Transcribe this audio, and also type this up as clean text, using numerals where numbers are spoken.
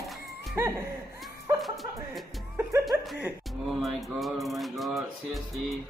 Oh my god, oh my god, seriously.